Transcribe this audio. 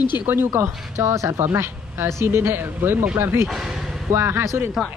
Anh chị có nhu cầu cho sản phẩm này xin liên hệ với Mộc Lam Huy qua hai số điện thoại.